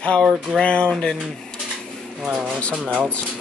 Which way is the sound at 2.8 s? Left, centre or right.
Centre.